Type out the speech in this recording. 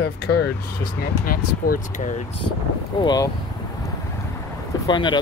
Have cards, just not sports cards. Oh well. To find that